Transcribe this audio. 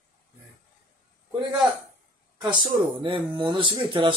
ね、これが滑走路をね、ものすごい照らす。